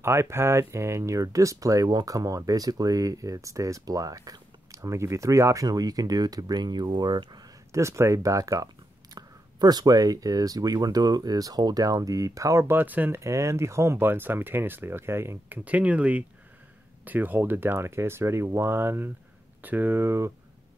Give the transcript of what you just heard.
iPad and your display won't come on. Basically, it stays black. I'm going to give you three options what you can do to bring your display back up. First way is what you want to do is hold down the power button and the home button simultaneously, okay? And continually to hold it down, okay? So ready? 1, 2,